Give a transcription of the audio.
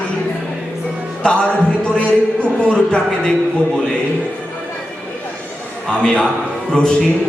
তার ভেতরের কুকুরটাকে দেখব বলে আমি আক্রোশে।